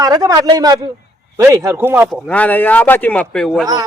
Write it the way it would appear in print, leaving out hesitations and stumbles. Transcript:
મારે તો આટલે માપ્યું ભાઈ, હરખું માપો. ના ના, આ બાજુ માપે એવું હોય તો.